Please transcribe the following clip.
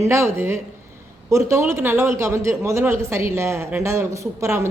ரெண்டாவது, ஒருத்தவங்களுக்கு நல்ல வாழ்க்கை அமைஞ்சு, முதல் வாழ்க்கை சரியில்லை, ரெண்டாவது வாழ்க்கை சூப்பராக.